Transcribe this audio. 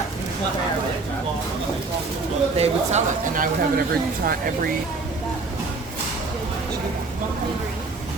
They would sell it, and I would have it every time, every.